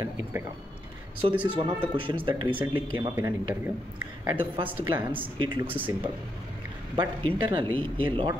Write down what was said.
In Pega. So this is one of the questions that recently came up in an interview. At the first glance, it looks simple, but internally a lot